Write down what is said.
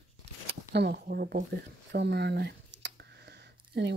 I'm a horrible filmer, aren't I? Anyway.